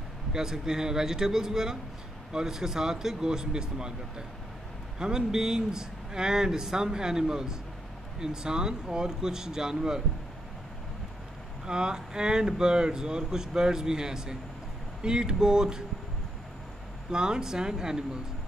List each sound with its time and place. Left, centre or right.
0.3 s speech: centre
4.9 s speech: centre
11.6 s speech: centre
17.1 s speech: centre